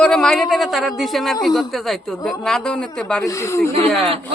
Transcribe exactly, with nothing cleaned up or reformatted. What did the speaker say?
ওরে মাইরে টাইরে তারা দিছে না কি করতে যাইতো না দেওয়ানেতে বাড়ির দিছে গিয়া।